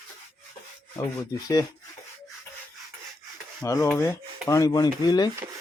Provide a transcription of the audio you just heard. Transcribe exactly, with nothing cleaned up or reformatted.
આવું બધું છે. હાલો, હવે પાણી પાણી પી લઈ.